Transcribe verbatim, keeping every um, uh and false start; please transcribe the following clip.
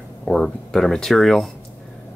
or better material.